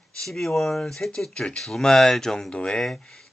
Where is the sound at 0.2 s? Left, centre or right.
Centre.